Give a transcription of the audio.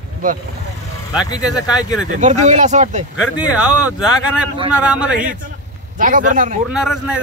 बाकीच्याचं काय केलं त्यांनी? गर्दी होईल असं वाटतंय? गर्दी, अहो जागा नाही पुरणार आम्हाला हीच. जागा पुरणार नाही. पुरणारच नाही.